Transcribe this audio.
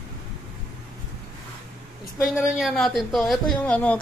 Explain na rin nga natin to. Ito yung ano,